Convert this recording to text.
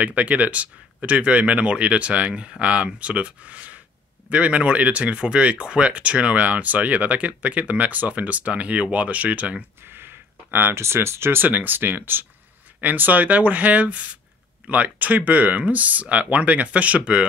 They get it. They do very minimal editing, sort of very minimal editing for very quick turnaround. So yeah, they get the mix off and just done here while they're shooting, to a certain extent. And so they will have like two berms, one being a Fisher berm.